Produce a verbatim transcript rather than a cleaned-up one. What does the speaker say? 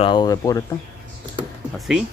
De puerta, así.